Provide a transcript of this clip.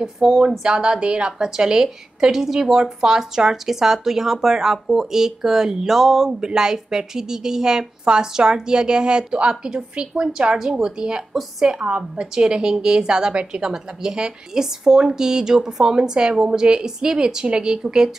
Phone ज़्यादा देर आपका चले 33 watt fast charge के साथ। तो यहाँ पर आपको एक long life battery दी गई है, फास्ट चार्ज दिया गया है, तो आपकी जो फ्रीक्वेंट चार्जिंग होती है उससे आप बचे रहेंगे। ज़्यादा बैटरी का मतलब यह है। इस फ़ोन की जो परफॉर्मेंस है वो मुझे इसलिए भी अच्छी लगी क्योंकि।